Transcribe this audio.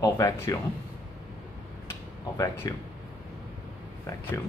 Or vacuum. Or vacuum. Vacuum.